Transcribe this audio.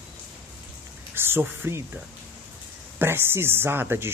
Sofrida, precisada de